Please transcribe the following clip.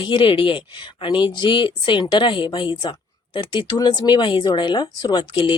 ही ready आहे आणि जी centre आहे बाहीचा, तर तिथूनच मी बाही जोडायला सुरुवात केली.